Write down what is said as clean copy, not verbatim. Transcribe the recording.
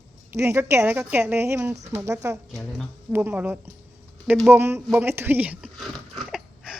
นี่ก็แกะแล้วก็แกะเลยให้มันหมดแล้วก็ แกะเลยเนาะ บ่มเอารถไปบ่มในตู้เย็น